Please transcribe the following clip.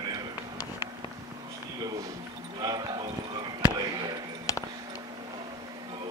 Mosquitoes not motherfucking play back then.